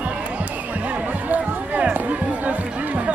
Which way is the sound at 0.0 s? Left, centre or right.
Right.